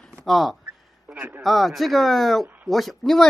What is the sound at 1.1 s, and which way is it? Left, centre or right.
Speech, right.